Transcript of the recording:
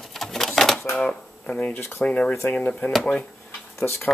And this slips out, and then you just clean everything independently. This